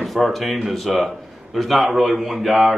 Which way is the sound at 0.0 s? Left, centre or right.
Centre.